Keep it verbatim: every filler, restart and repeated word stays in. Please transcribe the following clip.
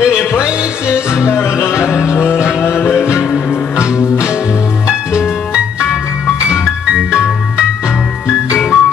Any place is paradise when I'm with you.